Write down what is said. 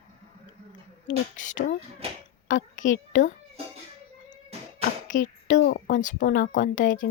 Next ಅಕ್ಕಿ ಹಿಟ್ಟು 1 spoon ಹಾಕ್ಕೊತಾ ಇದ್ದೀನಿ.